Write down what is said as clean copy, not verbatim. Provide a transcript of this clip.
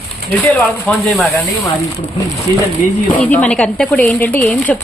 Retail వాళ్ళకు phone చేయమాకండి, మాది ఇప్పుడు full season busy. ఇది మనకి అంతా కూడా ఏంటంటే ఏం.